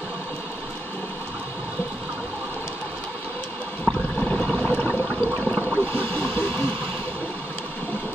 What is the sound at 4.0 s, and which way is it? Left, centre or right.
Toilet flush, left.